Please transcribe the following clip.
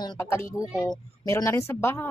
Pagkaligo ko, meron na rin sa bahay.